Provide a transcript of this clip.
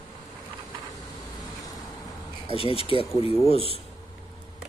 A gente que é curioso.